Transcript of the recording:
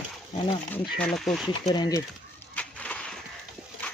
है ना। इंशाल्लाह कोशिश करेंगे।